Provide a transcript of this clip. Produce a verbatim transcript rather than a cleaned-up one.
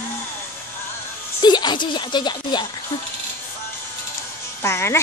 Dạ dạ dạ dạ dạ. Bà nè.